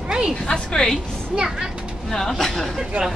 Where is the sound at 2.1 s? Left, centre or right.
Centre.